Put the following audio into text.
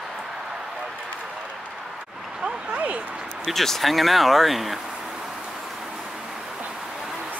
Oh, hi. You're just hanging out, aren't you?